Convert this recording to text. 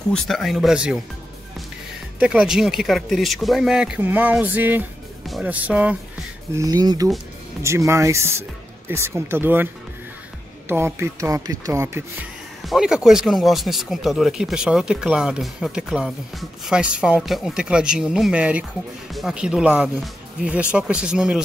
Custa aí no Brasil. Tecladinho aqui característico do iMac, o mouse, olha só, lindo demais esse computador. Top, top, top. A única coisa que eu não gosto nesse computador aqui, pessoal, é o teclado. É o teclado. Faz falta um tecladinho numérico aqui do lado. Viver só com esses números.